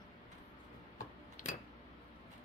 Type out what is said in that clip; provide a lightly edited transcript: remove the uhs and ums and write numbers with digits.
(no speech)